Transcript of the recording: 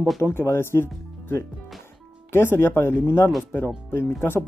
Botón que va a decir que sería para eliminarlos, pero en mi caso.